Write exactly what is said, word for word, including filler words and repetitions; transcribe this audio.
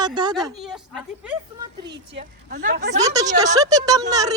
Да, да. Конечно. А теперь смотрите. Светочка, що ти там?